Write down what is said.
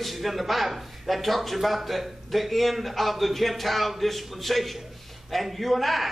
In the Bible that talks about the end of the Gentile dispensation. And you and I